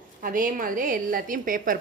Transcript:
அதே மாதிரி எல்லாத்தையும் பேப்பர்.